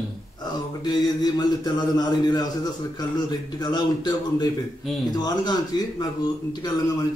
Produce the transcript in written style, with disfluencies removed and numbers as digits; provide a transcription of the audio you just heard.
ఒకటి అయ్యేది, మళ్ళీ తెల్లారి 4 నీళ్ళు వస్తుంది. అసలు కళ్ళు రెడ్గా అలా ఉంటే ఉండైపోయింది. ఇది వాడకాంచి నాకు ఇంటికి వెళ్ళంగా మళ్ళీ.